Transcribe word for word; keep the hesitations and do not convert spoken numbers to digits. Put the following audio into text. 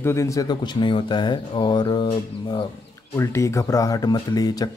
दो दिन से तो कुछ नहीं होता है और उल्टी, घबराहट, मतली, चक्कर।